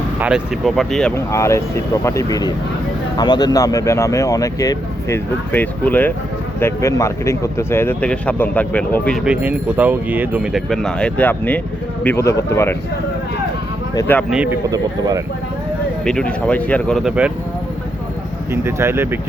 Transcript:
RSC property এবং RSC property BD. আমাদের নামে বেনামে অনেকে ফেসবুক পেজ খুলে দেখবেন মার্কেটিং করতেছে, এদের থেকে সাবধান থাকবেন। অফিসবিহীন কোথাও গিয়ে জমি দেখবেন না, এতে আপনি বিপদে পড়তে পারেন, এতে আপনি বিপদে পড়তে পারেন। ভিডিওটি সবাই শেয়ার করে দেবেন। কিনতে চাইলে বিক্রি।